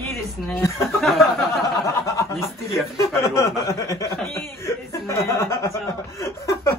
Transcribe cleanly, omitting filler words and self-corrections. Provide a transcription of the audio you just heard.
いいですね。ミステリアスに惹かれる女。いいですね。めっちゃ。